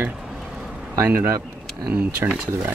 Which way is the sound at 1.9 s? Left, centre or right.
Right.